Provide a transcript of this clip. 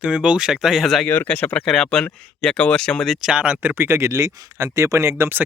तुम्ही बघू शकता या जागेवर कशा प्रकारे आपण एका वर्षामध्ये चार आंतरपिकं घेतली आणि ते पण एकदम.